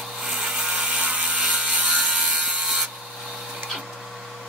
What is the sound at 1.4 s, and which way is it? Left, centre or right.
Mechanisms, centre.